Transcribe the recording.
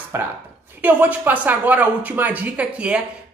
Prata. Eu vou te passar agora a última dica, que é